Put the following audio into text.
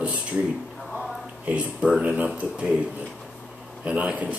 The street. He's burning up the pavement, and I can